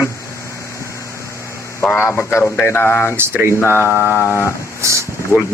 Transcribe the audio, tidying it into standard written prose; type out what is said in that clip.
Baka magkaroon tayo ng strain na gold.